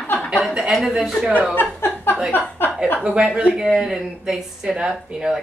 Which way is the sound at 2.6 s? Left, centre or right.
Left.